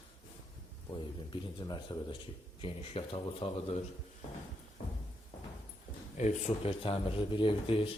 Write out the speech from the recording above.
Bu evin birinci mərtəbədəki geniş yataq otağıdır. Ev super təmirli bir evdir.